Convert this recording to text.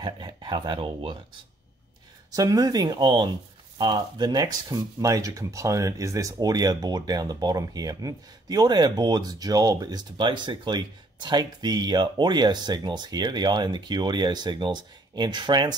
how that all works. So moving on, the next major component is this audio board down the bottom here. The audio board's job is to basically take the audio signals here, the I and the Q audio signals, and